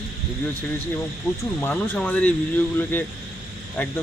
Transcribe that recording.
Video ছেড়েছি এবং প্রচুর মানুষ আমাদের এই ভিডিওগুলোকে একদম।